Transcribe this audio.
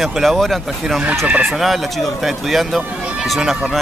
Colaboran, trajeron mucho personal, los chicos que están estudiando, hicieron una jornada.